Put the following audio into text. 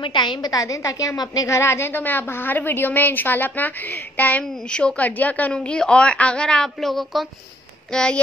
Time बता दें ताकि हम अपने घर आ जाएं। तो मैं अब हर वीडियो में इंशाल्लाह अपना टाइम शो कर दिया करूँगी। और अगर आप लोगों को ये।